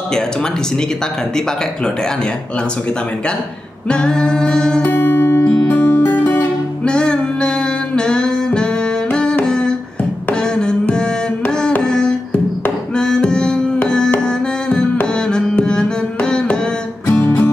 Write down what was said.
Ya, cuman di sini kita ganti pakai glodean ya. Langsung kita mainkan. Na na na na na na na na na na na na na na na na na na na.